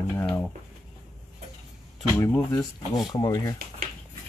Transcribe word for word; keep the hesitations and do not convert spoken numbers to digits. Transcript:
Now, to remove this, oh, come over here.